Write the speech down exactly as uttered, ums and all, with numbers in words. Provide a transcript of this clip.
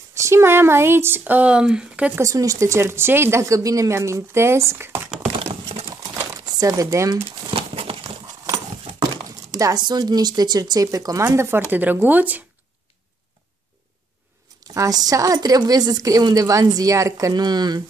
Și mai am aici, uh, cred că sunt niște cercei, dacă bine mi-amintesc. Să vedem. Da, sunt niște cercei pe comandă, foarte drăguți. Așa, trebuie să scrie undeva în ziar că nu.